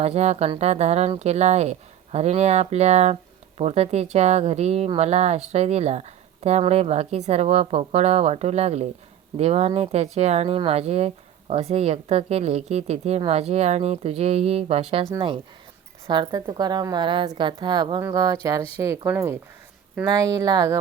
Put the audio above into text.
माझ्या कंठात धारण केला आहे. हरीने आपल्या पूर्ततेच्या घरी मला आश्रय दिला. त्यामुळे बाकी सर्व पोकळ वाटू लागले. देवाने त्याचे आणि माझे असे व्यक्त केले की तिथे माझे आणि तुझे ही भाषाच नाही. सार्थ तुकाराम महाराज गाथा अभंग 419. नाही लाग.